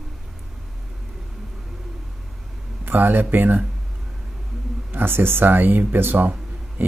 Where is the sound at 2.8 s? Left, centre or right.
Right.